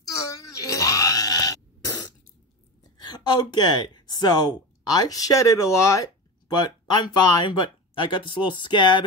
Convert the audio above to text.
Okay, so I shedded a lot, but I'm fine, but I got this little scab.